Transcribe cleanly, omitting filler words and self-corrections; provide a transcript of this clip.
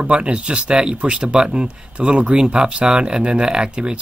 Button is just that. You push the button, the little green pops on, and then that activates.